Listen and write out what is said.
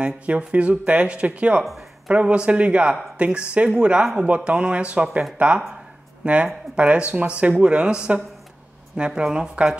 Que eu fiz o teste aqui, ó. Para você ligar, tem que segurar o botão, não é só apertar, né? Parece uma segurança, né? Para ela não ficar